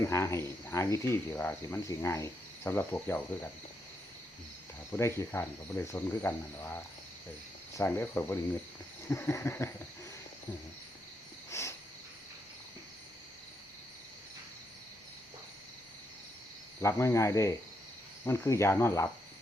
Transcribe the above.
หาให้ หาวิธีที่ว่าสิมันสิง่ายสำหรับพวกเจ้าคือกัน ถ้าผู้ใดขี้คร้านก็บ่ได้สนคือกันนั่นล่ะว่า สร้างได้ ข้อยบ่ได้งึด หลับง่ายๆ เด้ มันคือยานอนหลับ